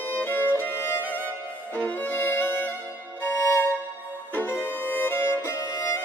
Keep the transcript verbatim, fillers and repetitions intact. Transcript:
(no speech)